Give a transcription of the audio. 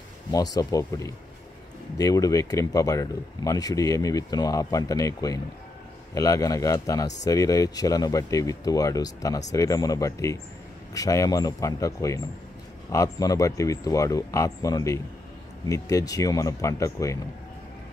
మోసపోకుడి. దేవుడు వెక్కిరింపబడడు. మనుషుడు ఏమి విత్తునో ఆ పంటనే కోయును. ఎలాగనగా తన శరీరేచ్ఛలను బట్టి విత్తువాడు తన శరీరమును బట్టి క్షయమను పంట కోయును. ఆత్మను బట్టి విత్తువాడు ఆత్మ నుండి నిత్య జీవమును పంట కోయును.